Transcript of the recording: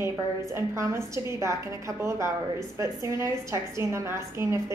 Neighbors and promised to be back in a couple of hours, but soon I was texting them asking if they